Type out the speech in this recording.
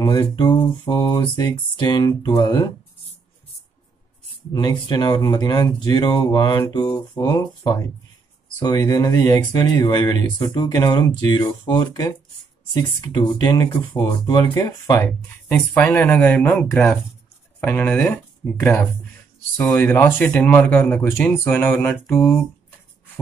போது 2 4 6 10 12. நெக்ஸ்ட் என்ன வரும்னு பார்த்தீங்கன்னா 0 1 2 4 5. ஸோ இது என்னது? எக்ஸ் வேல்யூ, இது Y value. So 2க்கு என்ன வரும்? 0, 4க்கு 6க்கு 2, 10க்கு 4, 12க்கு 5. நெக்ஸ்ட் ஃபைனலாக என்ன காரியம்னா கிராஃப். ஃபைனல் என்னது? கிராஃப். ஸோ இது last year 10 மார்க்காக இருந்த கொஸ்டின். ஸோ என்ன வரும்னா 2.